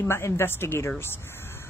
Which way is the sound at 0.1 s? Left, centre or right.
Left.